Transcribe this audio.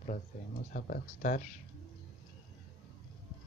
Procedemos a ajustar.